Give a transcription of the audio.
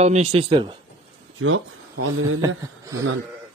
Менен иштейсиздерби? Жок, алып эле анан.